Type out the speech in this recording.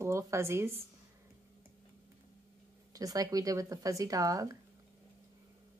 The little fuzzies, just like we did with the fuzzy dog.